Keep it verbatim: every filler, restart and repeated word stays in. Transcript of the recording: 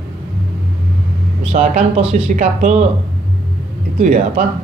Usahakan posisi kabel itu ya apa?